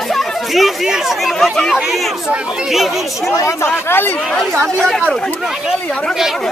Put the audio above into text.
გიღირ შვილო, გიღირ! გიღირ შვილო, ამა ხელი არ მიაყარო, ჯურნა ხელი არ მიაყარო.